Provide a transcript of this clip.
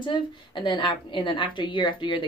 And then after year after year, they